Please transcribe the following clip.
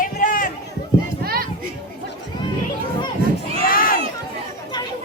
Imran.